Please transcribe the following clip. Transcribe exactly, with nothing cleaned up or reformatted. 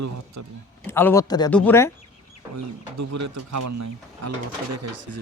আলু ভর্তা দিয়ে। আলু ভর্তা দেয়া। দুপুরে? ওই দুপুরে তো খাবার নাই, আলু ভর্তা দেখাইছি।